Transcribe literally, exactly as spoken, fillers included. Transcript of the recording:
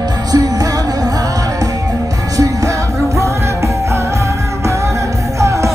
She had me hiding, she had me running, hiding, running, hiding.